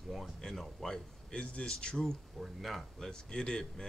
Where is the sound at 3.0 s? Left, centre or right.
Centre.